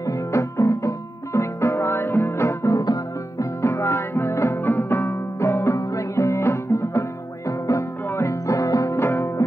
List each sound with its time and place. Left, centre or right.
0.0 s music: left
2.7 s music: left
3.6 s music: left
4.6 s music: left
5.0 s music: left